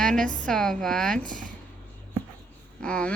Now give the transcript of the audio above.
Narysować. O,